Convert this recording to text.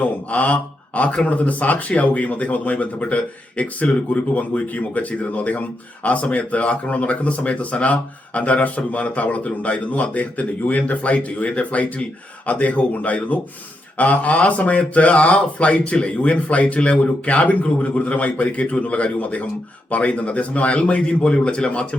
ആ ആക്രമണത്തിന് സാക്ഷിയാവുകയും അദ്ദേഹം അതുമായി ബന്ധപ്പെട്ട് എക്സിൽ ഒരു കുറിപ്പ് പങ്കുവയ്ക്കുകയും ഒക്കെ ചെയ്തിരുന്നു. അദ്ദേഹം ആ സമയത്ത്, ആക്രമണം നടക്കുന്ന സമയത്ത് സന അന്താരാഷ്ട്ര വിമാനത്താവളത്തിൽ ഉണ്ടായിരുന്നു. അദ്ദേഹത്തിന്റെ യുഎന്റെ ഫ്ലൈറ്റിൽ അദ്ദേഹവും ഉണ്ടായിരുന്നു. ആ സമയത്ത് ആ ഫ്ലൈറ്റിലെ, UN ഫ്ലൈറ്റിലെ ഒരു ക്യാബിൻ ക്രൂവിന് ഗുരുതരമായി പരിക്കേറ്റു എന്നുള്ള കാര്യവും അദ്ദേഹം പറയുന്നുണ്ട്. അതേസമയം അൽ മൈദീൻ പോലെയുള്ള ചില മാധ്യമ